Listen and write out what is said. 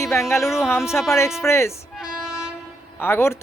Bengaluru Humsafar express.